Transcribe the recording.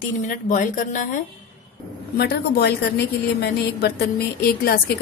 3 minute boil करना है। मटर को बॉईल करने के लिए मैंने एक बर्तन में 1 ग्लास के